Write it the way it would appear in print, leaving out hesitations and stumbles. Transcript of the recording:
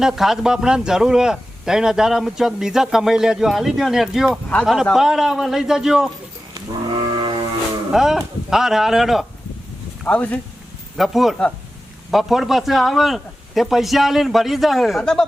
ખાસ બાપડાને જરૂર હે. 3000 આમ ચોક બીજા કમાઈ લેજો, હાલી દો ને હેડજો. અને પાર આવે લઈ જજો. હા, હાર હાર હેડો. આવું છે. ગફુર. હા. બપોર પછી આવે ને તે પૈસા આલીને ભરી જશે. આ તો.